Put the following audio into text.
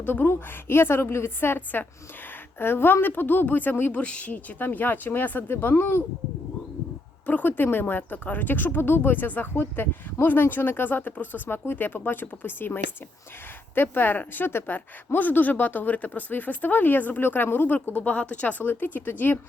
Добру, і я це роблю від серця. Вам не подобаються мої борщі, чи там я, чи моя садиба. Ну, проходьте мимо, як то кажуть. Якщо подобається, заходьте. Можна нічого не казати, просто смакуйте, я побачу по пустій мисці. Тепер, що тепер? Можу дуже багато говорити про свої фестивалі. Я зроблю окрему рубрику, бо багато часу летить, і тоді.